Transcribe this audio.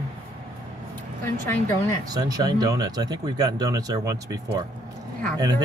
Sunshine Donuts. Sunshine Donuts. I think we've gotten donuts there once before. And I